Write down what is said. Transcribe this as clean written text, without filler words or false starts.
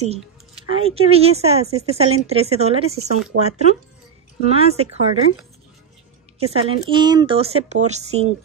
Sí. Ay, qué bellezas. Este sale en 13 dólares y son 4. Más de Carter, que salen en 12 por 5.